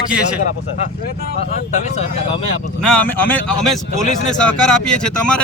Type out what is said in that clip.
રાખીએ છીએ. ના, અમે પોલીસને સહકાર આપીએ છીએ. તમારે.